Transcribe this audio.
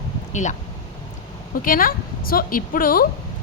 ఇలా, ఓకేనా? సో ఇప్పుడు